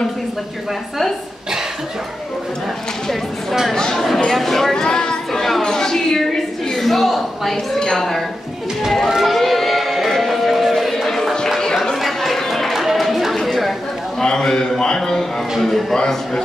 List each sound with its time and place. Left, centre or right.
3.9 s a woman's voice: centre
4.7 s a sound: centre
7.8 s a woman's voice: centre
9.2 s music: centre
11.6 s chatter: centre
12.7 s a sound: centre
13.4 s chatter: centre
14.2 s a sound: centre
15.6 s speech: centre